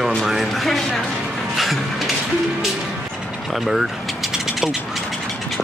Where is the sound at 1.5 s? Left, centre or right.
Centre.